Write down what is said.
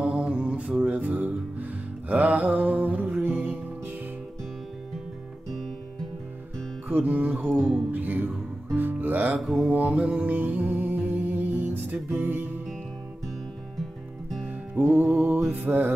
Forever out of reach. Couldn't hold you like a woman needs to be. Oh, if I